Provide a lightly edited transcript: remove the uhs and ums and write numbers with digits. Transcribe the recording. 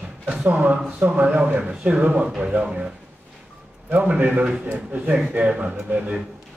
အစွန်မှာရောက်နေမယ်ရှေ့ဆုံးမှာကိုရောက်နေတယ်ရောက်မနေလို့ရှိရင် patient care မှာနည်းနည်းလေး။